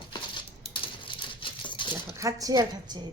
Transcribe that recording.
দেখো খাচ্ছি আর খাচ্ছি।